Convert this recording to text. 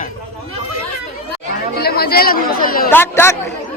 तुला मजा येईल. टाक टाक.